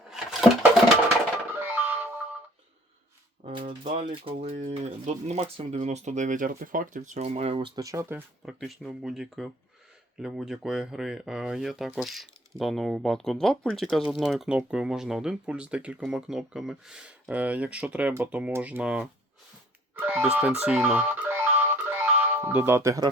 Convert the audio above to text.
Далі, коли ну, максимум 99 артефактів, цього має вистачати практично для будь-якої гри. Є також в даному випадку два пультика з одною кнопкою, можна один пульт з декількома кнопками. Якщо треба, то можна дистанційно додати.